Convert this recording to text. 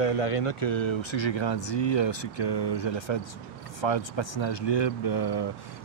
L'aréna aussi que j'ai grandi, c'est que j'allais faire du patinage libre.